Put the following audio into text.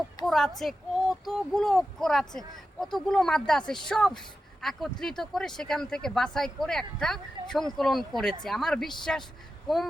অক্ষর আছে, কতগুলো অক্ষর আছে, কতগুলো মাদ্দা আছে, সব একত্রিত করে সেখান থেকে বাছাই করে একটা সংকলন করেছে। আমার বিশ্বাস কম।